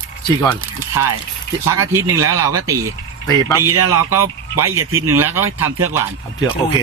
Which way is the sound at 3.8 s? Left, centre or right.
Right.